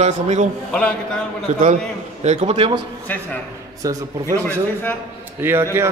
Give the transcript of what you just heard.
Amigo. Hola, ¿qué tal? Buenas ¿Qué tal? tardes. ¿Cómo te llamas? César. César, profesor Mi nombre es César. ¿Y a qué?